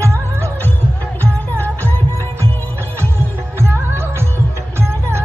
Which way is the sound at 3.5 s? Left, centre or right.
Right.